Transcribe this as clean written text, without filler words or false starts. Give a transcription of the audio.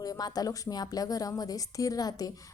माता लक्ष्मी आपल्या घरामध्ये स्थिर राहते.